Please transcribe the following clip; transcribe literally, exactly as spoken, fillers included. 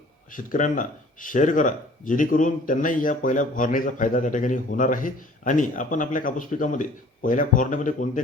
शेतकऱ्यांना शेअर करा, जेणेकरून त्यांनाही या पहिल्या फवारणीचा फायदा त्या ठिकाणी होणार आहे. आणि आपण आपल्या कापूस पिकामध्ये पहिल्या फवारणीमध्ये कोणते